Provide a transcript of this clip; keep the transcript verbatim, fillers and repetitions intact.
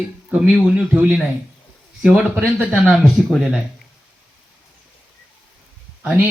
कमी उणीव ठेवली नाही. शेवटपर्यंत त्यांना आम्ही शिकवलेलं आहे. आणि.